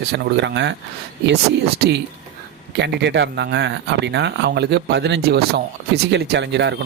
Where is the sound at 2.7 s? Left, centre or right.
Right.